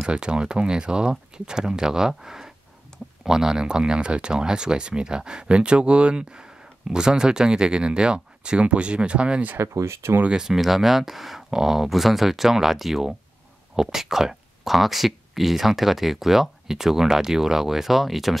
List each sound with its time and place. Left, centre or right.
0.1 s speech: right
9.6 s speech: right
10.3 s speech: centre